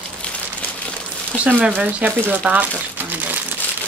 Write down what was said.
Kush e merr vesh, ja do ta hap ta shikoni vetë.